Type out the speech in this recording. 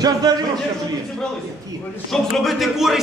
Щоб зробити користь.